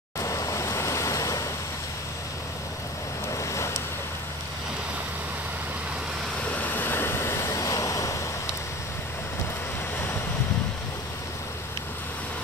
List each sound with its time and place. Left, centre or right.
0.2 s waves: left
3.3 s boat: left
6.4 s waves: centre; by 8.2 s left